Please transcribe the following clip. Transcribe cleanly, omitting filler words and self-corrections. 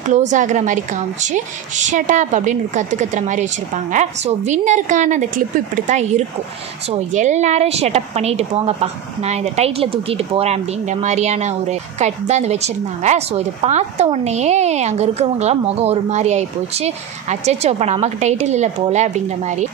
Close ஆகுற மாதிரி காமிச்சு ஷட்டப் அப்படின்னு ஒரு கற்று கத்துற மாதிரி வச்சுருப்பாங்க. ஸோ வின்னருக்கான அந்த கிளிப்பு இப்படி தான் இருக்கும். ஸோ எல்லாரும் ஷட்டப் பண்ணிட்டு போங்கப்பா, நான் இந்த டைட்டில் தூக்கிட்டு போகிறேன் அப்படிங்கிற மாதிரியான ஒரு கட் தான் அந்த வச்சுருந்தாங்க. ஸோ இதை பார்த்த உடனேயே அங்கே இருக்கிறவங்களாம் முகம் ஒரு மாதிரி ஆகிப்போச்சு. அச்சச்சோ, இப்போ நமக்கு டைட்டில் இல்லை போல் அப்படிங்கிற மாதிரி.